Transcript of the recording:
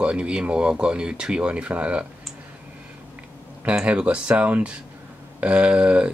Got a new email or I've got a new tweet or anything like that. And here we got sound.